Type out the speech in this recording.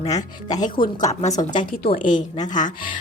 นะ แต่ให้คุณกลับมาสนใจที่ตัวเองนะคะ